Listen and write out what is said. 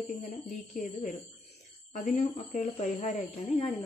ഇങ്ങനെ ലീക്ക് ചെയ്ത് വരും. അതിനും ഒക്കെയുള്ള പരിഹാരമായിട്ടാണ് ഞാൻ ഇന്ന്.